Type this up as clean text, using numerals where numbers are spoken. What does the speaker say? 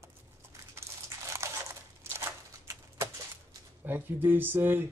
Thank you, DC.